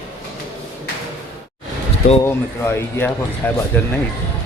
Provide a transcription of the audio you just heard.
તો મિત્રો, આવી ગયા પણ સાહેબ હાજર નહીં.